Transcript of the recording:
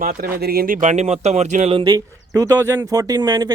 మాత్రమే తిరిగింది. బండి మొత్తం ఒరిజినల్ ఉంది. 2014 మ్యానుఫ్యాక్చర్.